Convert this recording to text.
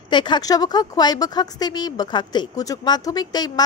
Tei khaksa bwkhak Khowai bwkhaksteni bwkhaktwi kuchuk madhyamik tei.